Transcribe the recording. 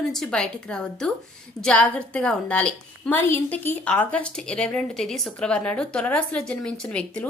నుంచి బయటకు రావద్దు, జాగ్రత్తగా ఉండాలి. మరి ఇంతకీ ఆగస్టు 22 తేదీ శుక్రవారం నాడు తులరాశిలో జన్మించిన వ్యక్తులు